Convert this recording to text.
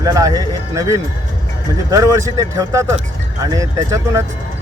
आहे एक नवीन, म्हणजे दरवर्षी ते ठेवतातच आणि त्याच्यातूनच.